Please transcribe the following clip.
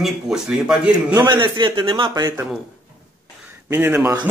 Не после. И поверь мне. Ну, у мене Світи нема, поэтому мені нема.